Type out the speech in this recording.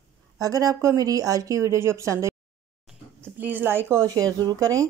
अगर आपको मेरी आज की वीडियो जो पसंद है तो प्लीज़ लाइक और शेयर ज़रूर करें।